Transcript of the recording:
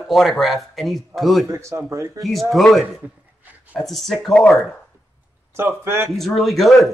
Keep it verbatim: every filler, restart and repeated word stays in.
Autograph, and he's good. Oh, Fix on Breakers. He's now? good. That's a sick card. What's up, Vic? He's really good.